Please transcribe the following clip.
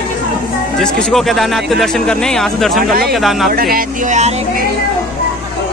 जिस किसी को केदारनाथ के दर्शन करने हैं यहाँ से दर्शन कर लो केदारनाथ के। यार।